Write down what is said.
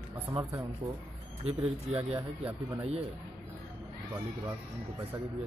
असमर्थ हैं उनको भी प्रेरित किया गया है कि आप ही बनाइए, दीपावली के बाद उनको पैसा दे दिया।